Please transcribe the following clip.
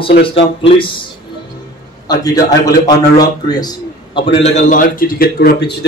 Counselors khan, please, age te ahibole onurodh kuri ase. Apuni laga life dedicate kura piche te.